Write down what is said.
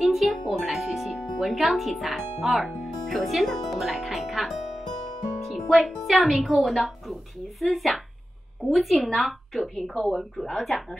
今天我们来学习文章体裁二。首先呢，我们来看一看，体会下面课文的主题思想。古井呢，这篇课文主要讲的。